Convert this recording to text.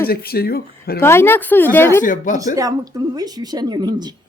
Bir şey yok. Hani Kaynak suyu devir. sıcak suya batır. İşte bıktım bu iş üşeniyorsun ince.